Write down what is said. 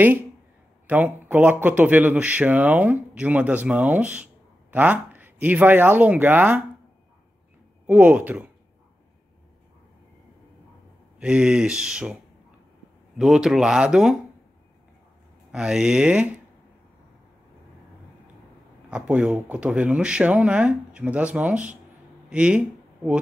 Então, coloca o cotovelo no chão de uma das mãos, tá? E vai alongar o outro. Isso. Do outro lado. Aí. Apoiou o cotovelo no chão, né? De uma das mãos. E o